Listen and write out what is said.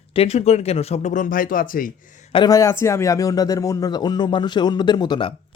Tension করেন কেন, স্বপ্নপূরণ ভাই তো আছেই। আরে ভাই আছি আমি, আমি অন্যদের অন্য অন্য মানুষের অন্যদের মতো না।